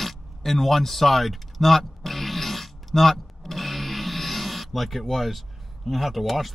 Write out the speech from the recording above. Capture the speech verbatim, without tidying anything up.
in one side, not, not like it was. I'm gonna have to wash.